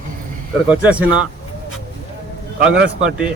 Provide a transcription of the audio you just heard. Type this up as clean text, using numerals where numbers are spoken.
ఇక్కడికి వచ్చేసిన కాంగ్రెస్ పార్టీ.